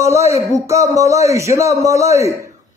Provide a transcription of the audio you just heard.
Malayê, bûka malayê, jina malayê.